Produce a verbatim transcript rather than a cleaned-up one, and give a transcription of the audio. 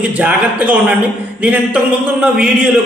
జాగ్రత్తగా ఉండండి. నేను ఇంతకు ముందున్న వీడియోలో.